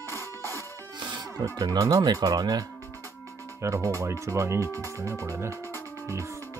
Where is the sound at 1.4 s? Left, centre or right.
Right.